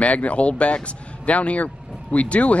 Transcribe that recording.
Magnet holdbacks. Down here, we do